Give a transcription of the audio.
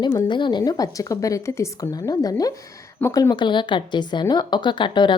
ముందుగా నేను పచ్చి కొబ్బరి అయితే తీసుకున్నాను. దాన్ని ముక్కలు ముక్కలుగా కట్ చేశాను. ఒక కటోరా.